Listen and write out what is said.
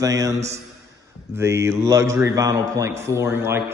Fans, the luxury vinyl plank flooring like